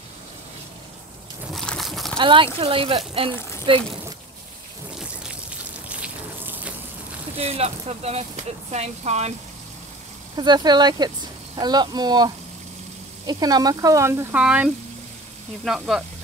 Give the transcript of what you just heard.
I like to leave it in big, to do lots of them at the same time, because I feel like it's a lot more economical on time. You've not got